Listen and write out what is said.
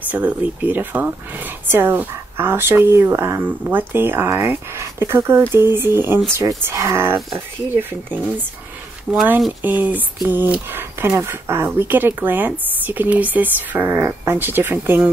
Absolutely beautiful. So I'll show you what they are. The Cocoa Daisy inserts have a few different things. One is the kind of week at a glance. You can use this for a bunch of different things.